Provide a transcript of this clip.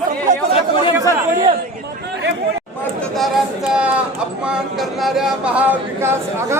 मतदारांचा अपमान करणाऱ्या महाविकास आघाडी.